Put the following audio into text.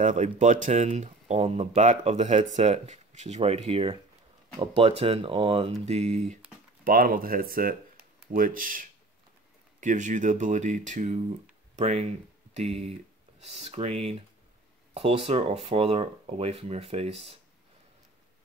Have a button on the back of the headset, which is right here. A button on the bottom of the headset, which gives you the ability to bring the screen closer or further away from your face.